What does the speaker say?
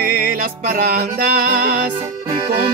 Las parrandas, mi.